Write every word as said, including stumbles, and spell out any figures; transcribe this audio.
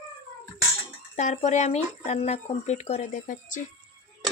তারপরে আমি রান্না কমপ্লিট করে দেখাচ্ছি।